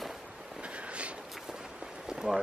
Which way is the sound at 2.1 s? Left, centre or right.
Centre.